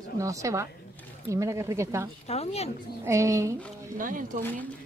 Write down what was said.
No se va. Y mira qué rica está. ¿Está durmiendo? No, está durmiendo.